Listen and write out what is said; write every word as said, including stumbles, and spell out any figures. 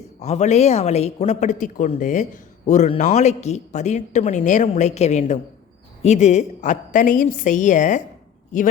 அவளே அவளை குணப்படுத்தி கொண்டு ஒரு நாளைக்கு பதினெட்டு மணி நேரம் உழைக்க வேண்டும். இது அத்தனையும் செய்ய. இவள்.